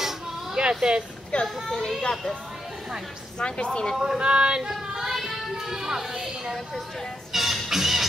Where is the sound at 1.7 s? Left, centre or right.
Centre.